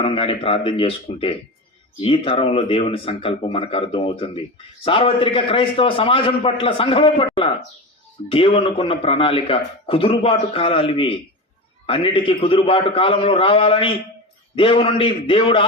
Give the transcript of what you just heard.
మనం కానీ ప్రార్థన చేసుకుంటే ఈ తరంలో దేవుని సంకల్పం మనకు అర్థమవుతుంది. సార్వత్రిక క్రైస్తవ సమాజం పట్ల, సంఘము పట్ల దేవునుకున్న ప్రణాళిక కుదురుబాటు కాలాలు ఇవి. అన్నిటికీ కుదురుబాటు కాలంలో రావాలని దేవుని నుండి దేవుడు.